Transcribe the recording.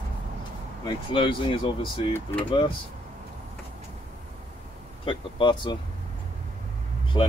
And then closing is obviously the reverse. Click the button. Plenty.